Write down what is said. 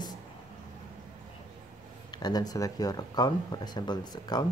And then select your account, for example this account.